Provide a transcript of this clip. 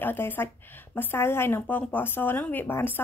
ឲ្យតែសាច់ម្សៅហើយនិងពងពណ៌សហ្នឹងវាបានស